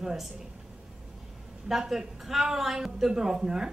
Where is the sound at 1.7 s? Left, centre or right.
Centre.